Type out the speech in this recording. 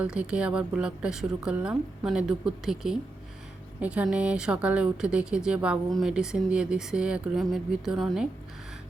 থেকে আবার ব্লগটা শুরু করলাম, মানে দুপুর থেকেই। এখানে সকালে উঠে দেখি যে বাবু মেডিসিন দিয়ে দিছে অ্যাকোয়ারিয়ামের ভিতর অনেক।